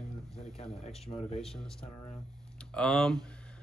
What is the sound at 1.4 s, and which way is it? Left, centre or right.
Speech, centre.